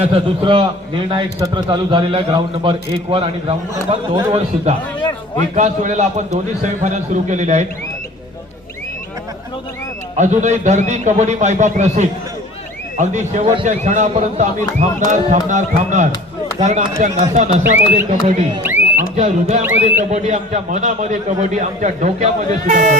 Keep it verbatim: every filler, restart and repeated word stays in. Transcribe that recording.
याचं दुसरं निर्णायक सत्र चालू झालेलं आहे ग्राउंड नंबर एक वर आणि ग्राउंड नंबर दोन वर सुद्धा. एकाच वेळेला आपण दोन्ही सेमीफायनल सुरू केलेले आहेत. अजूनही दर्दी कबड्डी मायबाप रसिक, अगदी शेवटच्या क्षणापर्यंत आम्ही थांबणार, थांबणार, थांबणार, कारण आमच्या नसा नसामध्ये कबड्डी, आमच्या हृदयामध्ये कबड्डी, आमच्या मनामध्ये कबड्डी, आमच्या डोक्यामध्ये सुद्धा.